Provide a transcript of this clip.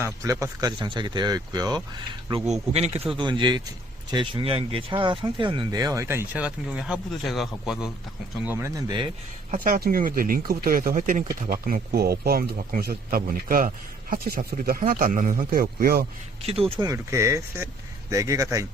블랙박스까지 장착이 되어 있고요. 그리고 고객님께서도 이제 제일 중요한 게 차 상태였는데요. 일단 이 차 같은 경우에 하부도 제가 갖고 와서 다 점검을 했는데, 하차 같은 경우에도 링크부터 해서 활대 링크 다 바꿔놓고 upper arm도 바꿔놓으셨다 보니까 하체 잡소리도 하나도 안 나는 상태였고요. 키도 총 이렇게 4개가 다.